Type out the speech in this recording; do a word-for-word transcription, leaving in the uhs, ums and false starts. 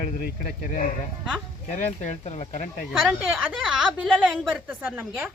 ಹೇಳಿದ್ರು ಈ ಕಡೆ ಕೆರೆ ಅಂದ್ರೆ? ಹಾ? ಕೆರೆ ಅಂತ ಹೇಳ್ತಾರಲ್ಲ, ಕರೆಂಟ್ ಆಗಿ. ಕರೆಂಟ್ ಅದೇ, ಆ ಬಿಲ್ಲೆಲ್ಲ ಹೆಂಗ್ ಬರುತ್ತೆ ಸರ್ ನಮಗೆ?